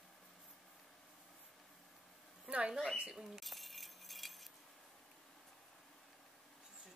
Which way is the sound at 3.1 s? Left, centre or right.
Centre.